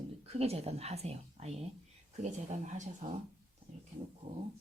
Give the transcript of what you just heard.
크게 재단을 하세요. 아예 크게 재단을 하셔서 이렇게 놓고.